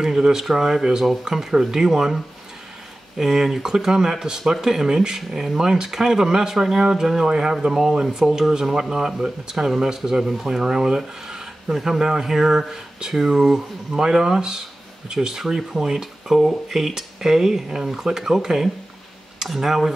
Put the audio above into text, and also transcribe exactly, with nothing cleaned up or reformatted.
To this drive is I'll come here to D one, and you click on that to select the image, and mine's kind of a mess right now. Generally I have them all in folders and whatnot, but it's kind of a mess because I've been playing around with it. I'm gonna come down here to MyDOS, which is three point oh eight A, and click OK. And now we've